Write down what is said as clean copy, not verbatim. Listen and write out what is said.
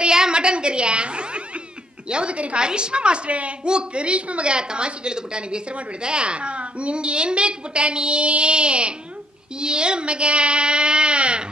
Mutton ಕರಿಯಾ? ಯಾವ್ದು ಕರಿ? ಕರಿಷ್ಮಾ ಮಾಸ್ಟ್ರೇ. ಓ ಕರೀಶ್ಮ ಮಗ, ತಮಾಷೆ ಕೇಳಿದ ಪುಟಾಣಿ, ಬೇಸರ ಮಾಡ್ಬಿಡ್ದ. ನಿಮ್ಗೆ ಏನ್ ಬೇಕು ಪುಟಾಣಿ? ಏಳ್ ಮಗ.